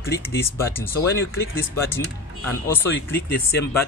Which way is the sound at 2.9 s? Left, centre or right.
Left.